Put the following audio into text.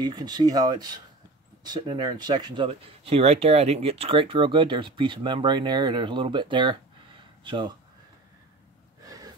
You can see how it's sitting in there in sections of it. See right there, I didn't get scraped real good. There's a piece of membrane there. There's a little bit there. So.